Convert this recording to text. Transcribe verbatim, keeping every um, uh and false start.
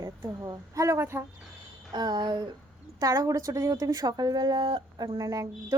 তো ভালো কথা। তাড়াহুড়ো চোটে যেহেতু আমি সকালবেলা মানে একদম।